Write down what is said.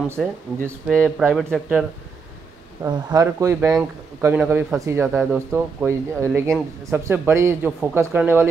से, जिस पे प्राइवेट सेक्टर हर कोई बैंक कभी ना कभी फंसी जाता है दोस्तों कोई। लेकिन सबसे बड़ी जो फोकस करने वाली।